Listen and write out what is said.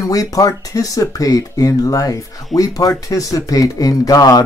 We participate in life. We participate in God.